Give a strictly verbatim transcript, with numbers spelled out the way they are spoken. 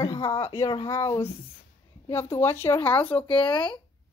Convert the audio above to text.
Your house. You have to watch your house, okay?